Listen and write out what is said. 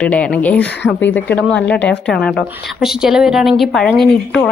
ഇടുകയാണ് ഗൈസ്. അപ്പോൾ ഇതൊക്കെ ഇടുമ്പോൾ നല്ല ടേസ്റ്റാണ് കേട്ടോ. പക്ഷേ ചില പേരാണെങ്കിൽ പഴങ്കഞ്ഞി ഇട്ട്.